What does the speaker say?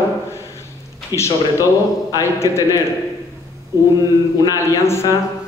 Y sobre todo hay que tener una alianza.